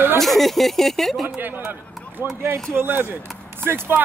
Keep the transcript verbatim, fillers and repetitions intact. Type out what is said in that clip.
One game, eleven. One game to eleven. Six five.